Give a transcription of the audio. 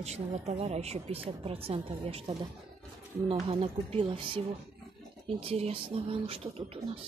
Товара еще 50%. Я ж тогда много накупила всего интересного. Ну что тут у нас?